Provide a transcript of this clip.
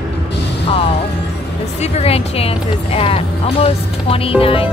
All. The Super Grand Chance is at almost 29.